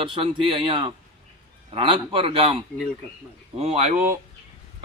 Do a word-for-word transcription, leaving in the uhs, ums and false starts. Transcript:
દર્શનથી અહીંયા રાણકપર ગામ હું આવ્યો.